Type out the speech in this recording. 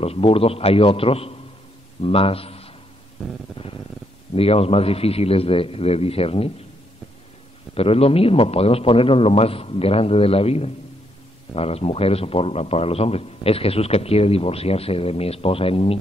Los burdos, hay otros más, digamos, más difíciles de discernir. Pero es lo mismo, podemos ponerlo en lo más grande de la vida, para las mujeres o para los hombres. Es Jesús que quiere divorciarse de mi esposa en mí.